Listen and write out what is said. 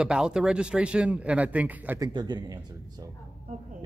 About the registration, and I think they're getting answered. So. Okay.